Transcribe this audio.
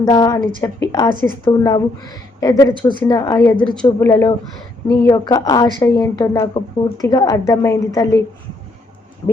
అని చెప్పి ఆశిస్తున్నావు. ఎదురు చూసిన ఆ ఎదురు చూపులలో నీ యొక్క ఆశ ఏంటో నాకు పూర్తిగా అర్థమైంది తల్లి.